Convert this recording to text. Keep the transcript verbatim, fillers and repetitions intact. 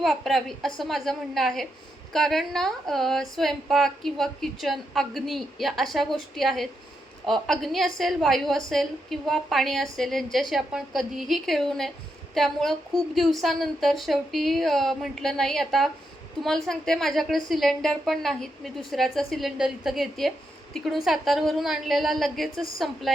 वापरावी असं माझं म्हणणं आहे. कारण ना स्वयंपाक किंवा किचन, अग्नी या अशा गोष्टी आहेत. अग्नी असेल, वायू असेल किंवा पाणी असेल, यांच्याशी आपण कधीही खेळू नये. त्यामुळं खूप दिवसानंतर शेवटी म्हटलं नाही, आता तुम्हाला सांगते माझ्याकडे सिलेंडर पण नाहीत. मी दुसऱ्याचा सिलेंडर इथं घेते आहे. तिकडून सातारवरून आणलेला लगेचच संपला.